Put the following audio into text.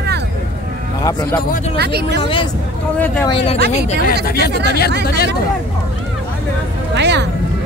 Ajá, pregunta. Nosotros nos subimos una vez, todo esto va a llenar de gente. Está abierto, está abierto, está abierto. Vaya.